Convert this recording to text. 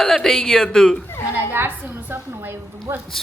થઈ ગયો તું. મને આજે આરસીનું સપનું આવ્યું હતું, બોલ.